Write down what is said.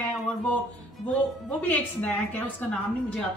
और वो भी एक स्नैक है, उसका नाम नहीं मुझे आता।